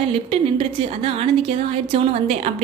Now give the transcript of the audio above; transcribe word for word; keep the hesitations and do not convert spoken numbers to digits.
Lift நின்றுச்சு, அதான் ஆனந்திக்கு ஏதோ ஆயிடுச்சோன்னு வந்தேன் அப்படி.